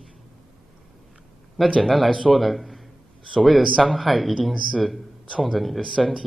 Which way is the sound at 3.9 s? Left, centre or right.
Centre.